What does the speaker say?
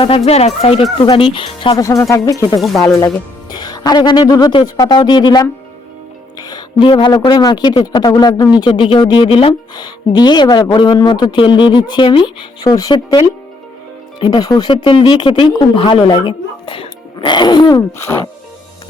থাকবে আর এক সাইড একটুখানি সাদা সাদা থাকবে, খেতে খুব ভালো লাগে। আর এখানে দুটো তেজপাতাও দিয়ে দিলাম, দিয়ে ভালো করে মাখিয়ে তেজপাতাগুলো একদম নিচের দিকেও দিয়ে দিলাম। দিয়ে এবারে পরিমাণ মতো তেল দিয়ে দিচ্ছি আমি, সর্ষের তেল। এটা সর্ষের তেল দিয়ে খেতেই খুব ভালো লাগে।